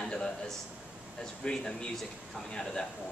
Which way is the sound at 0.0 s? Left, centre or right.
Centre.